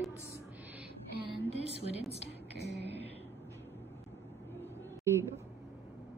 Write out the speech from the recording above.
And this wooden stacker. There you go.